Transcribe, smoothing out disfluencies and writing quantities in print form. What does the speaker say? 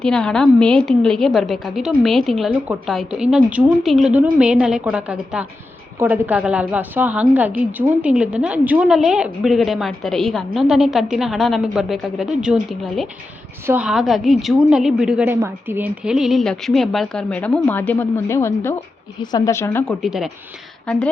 ಹಣ ಮೇ ತಿಂಗಳಿಗೆ ಬರಬೇಕಾಗಿತ್ತು, ಮೇ ತಿಂಗಳಲ್ಲೂ ಕೊಟ್ಟಾಯಿತು. ಇನ್ನು ಜೂನ್ ತಿಂಗಳದ್ದು ಮೇನಲ್ಲೇ ಕೊಡೋಕ್ಕಾಗುತ್ತಾ? ಕೊಡೋದಕ್ಕಾಗಲ್ಲ ಅಲ್ವಾ? ಸೊ ಹಾಗಾಗಿ ಜೂನ್ ತಿಂಗಳದನ್ನು ಜೂನಲ್ಲೇ ಬಿಡುಗಡೆ ಮಾಡ್ತಾರೆ. ಈಗ 11ನೇ ಕಂತಿನ ಹಣ ನಮಗೆ ಬರಬೇಕಾಗಿರೋದು ಜೂನ್ ತಿಂಗಳಲ್ಲಿ. ಸೊ ಹಾಗಾಗಿ ಜೂನಲ್ಲಿ ಬಿಡುಗಡೆ ಮಾಡ್ತೀವಿ ಅಂತ ಹೇಳಿ ಇಲ್ಲಿ ಲಕ್ಷ್ಮೀ ಹೆಬ್ಬಾಳ್ಕರ್ ಮೇಡಮು ಮಾಧ್ಯಮದ ಮುಂದೆ ಒಂದು ಸಂದರ್ಶನ ಕೊಟ್ಟಿದ್ದಾರೆ. ಅಂದರೆ.